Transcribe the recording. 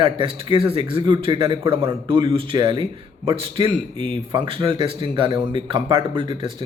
ఆ test cases execute చేయడానికి కూడా మనం టూల్ యూజ్ చేయాలి. బట్ స్టిల్ ఈ ఫంక్షనల్ టెస్టింగ్ కానివ్వండి, కంపాటబిలిటీ టెస్టింగ్.